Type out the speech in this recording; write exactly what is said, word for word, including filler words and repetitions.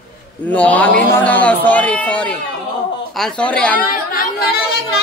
No, a mí no, no, no, sorry, sorry. I'm sorry, I'm...